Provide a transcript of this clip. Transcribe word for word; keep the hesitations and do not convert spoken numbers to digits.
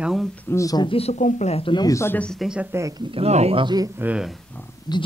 Um, um serviço completo, não Isso. só de assistência técnica, mas não, a, de, é, de